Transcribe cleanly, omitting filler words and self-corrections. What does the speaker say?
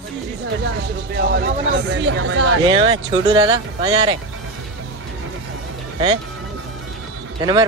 ये हमारे छोटू दादा कहाँ जा रहे हैं?